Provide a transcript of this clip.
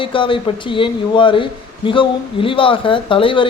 தவெகவை பற்றி ஏன் இவ்வாறு மிகவும் இழிவாக தலைவரை.